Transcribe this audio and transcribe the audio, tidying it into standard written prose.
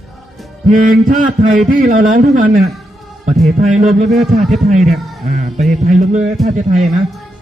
เพลงชาติไทยที่เราร้องทุกวันเนี่ยประเทศไทยรวมเลือชาติไทยเนี่ยประเทศไทยรวมเลือชาติไทยนะ